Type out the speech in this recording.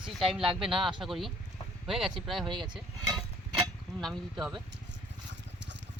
বেশি টাইম লাগবে না আশা করি। হয়ে গেছে, প্রায় হয়ে গেছে, নামিয়ে দিতে হবে।